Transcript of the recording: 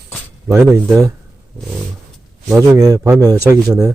라이너인데 나중에 밤에 자기 전에.